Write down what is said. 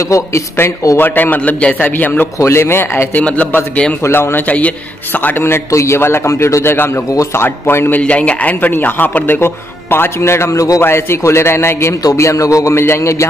देखो spend over time मतलब जैसा भी हम लोग खोले हुए हैं ऐसे मतलब बस गेम खुला होना चाहिए 60 मिनट, तो ये वाला कंप्लीट हो जाएगा, हम लोगों को 60 पॉइंट मिल जाएंगे। एंड फ्रेंड यहाँ पर देखो 5 मिनट हम लोगों को ऐसे ही खोले रहना है गेम, तो भी हम लोगों को मिल जाएंगे।